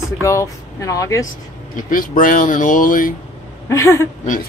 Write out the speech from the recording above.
The Gulf in August. If it's brown and oily and it's